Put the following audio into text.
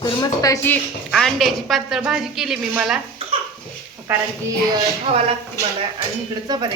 तर मस्त अशी अंड्याची पातळ भाजी केली मी मला, कारण की खावा लागते मला. आणि इकडे चपात्या.